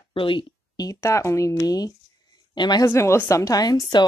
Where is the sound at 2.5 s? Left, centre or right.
Left.